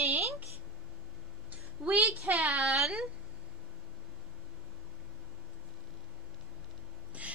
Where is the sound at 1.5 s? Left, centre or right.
Right.